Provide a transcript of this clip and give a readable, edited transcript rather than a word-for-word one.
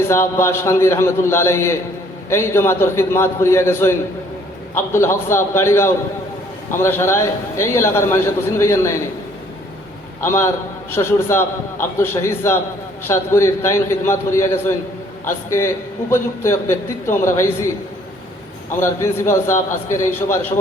সাহেব বাঁশকান্দি রহমতুল্লাহ আলাইহি এই জমাতর খিদমাত করিয়া গেছেন। আব্দুল হক সাহেব গাড়িগাঁও, আমরা সারাই এই এলাকার মানুষের তো চিনবাইয়ার নাইনি। আমার শ্বশুর সাহেব আব্দুল শহীদ সাহেব সাতগুড়ির তাইন খিদমাত করিয়া গেছেন। আজকে উপযুক্ত এক ব্যক্তিত্ব আমরা পাইছি। আমরা প্রিন্সিপাল সাহেব আজকের এই সভার।